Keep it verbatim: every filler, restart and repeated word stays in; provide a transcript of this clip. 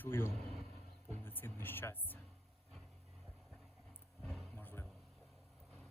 Чую повноцінне щастя. Можливо.